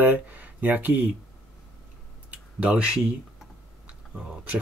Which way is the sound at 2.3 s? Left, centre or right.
Right.